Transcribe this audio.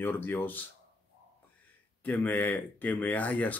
Dios, que me hayas.